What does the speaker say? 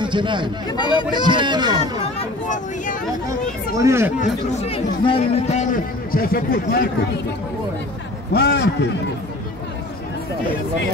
Zero! Corect, pentru buzunarele tale ce-ai făcut, Marcu? Marcu!